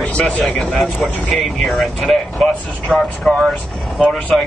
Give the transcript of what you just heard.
Missing, and that's what you came here in today. Buses, trucks, cars, motorcycles.